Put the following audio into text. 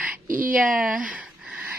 Iya.